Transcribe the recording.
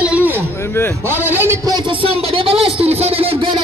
Hallelujah. Amen. All right, let me pray for somebody. Everlasting Father, Lord God.